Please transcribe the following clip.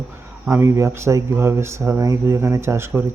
আমি ব্যবসায়িকভাবে সাদা ইঁদুর এখানে চাষ করি।